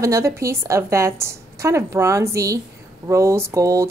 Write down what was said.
Another piece of that kind of bronzy rose gold.